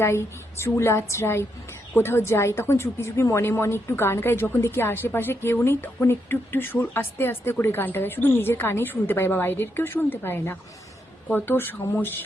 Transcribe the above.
যাই, চুল আঁচড়াই, কোথাও যাই, তখন চুপি চুপি মনে মনে একটু গান গাই। যখন দেখি আশেপাশে কেউ নেই তখন একটু একটু সুর আস্তে আস্তে করে গানটা গাই, শুধু নিজের কানেই শুনতে পাই বা বাইরের কেউ শুনতে পায় না। কত সমস্যা।